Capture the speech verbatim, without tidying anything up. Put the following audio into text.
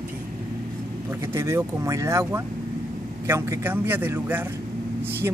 Ti, porque te veo como el agua que aunque cambia de lugar, siempre.